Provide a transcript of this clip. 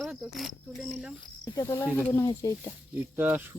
তো তুলে নিলাম। এটা তোলার মতন হয়েছে এটা। এটা।